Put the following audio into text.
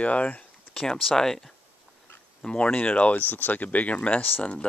We are at the campsite. In the morning it always looks like a bigger mess than it